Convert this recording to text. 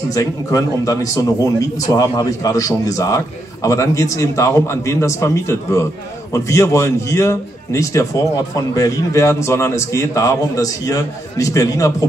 Senken können, um dann nicht so eine hohen Mieten zu haben, habe ich gerade schon gesagt. Aber dann geht es eben darum, an wen das vermietet wird. Und wir wollen hier nicht der Vorort von Berlin werden, sondern es geht darum, dass hier nicht Berliner